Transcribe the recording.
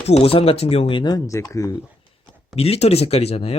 F53 같은 경우에는 이제 그 밀리터리 색깔이잖아요.